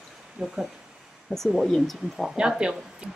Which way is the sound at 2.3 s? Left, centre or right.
Centre.